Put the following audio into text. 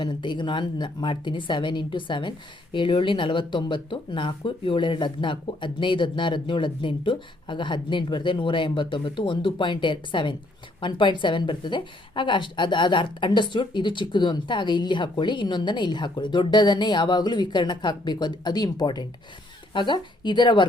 ಅಂತ. ಈಗ ನಾನು ಮಾಡ್ತೀನಿ. 7 ಇಂಟು 7, 7 ಏಳು 49, 4 7 2 14, 15 16 17 18. ಆಗ 18 ಬರ್ತದೆ. 189, 1.7, 1.7 ಬರ್ತದೆ. ಆಗ ಅಷ್ಟು ಅದು ಅರ್ಥ ಅಂಡರ್ಸ್ಟುಡ್, ಇದು ಚಿಕ್ಕದು ಅಂತ. ಆಗ ಇಲ್ಲಿ ಹಾಕ್ಕೊಳ್ಳಿ, ಇನ್ನೊಂದನ್ನು ಇಲ್ಲಿ ಹಾಕ್ಕೊಳ್ಳಿ. ದೊಡ್ಡದನ್ನೇ ಯಾವಾಗಲೂ ವಿಕರ್ಣಕ್ಕೆ ಹಾಕಬೇಕು, ಅದು ಇಂಪಾರ್ಟೆಂಟ್. ಆಗ ಇದರ ವರ್ಗ.